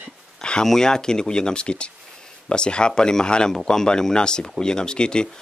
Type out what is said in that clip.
Hamu yake ni kujenga msikiti. Basi hapa ni mahala ambapo kwamba ni munasibu kujenga msikiti.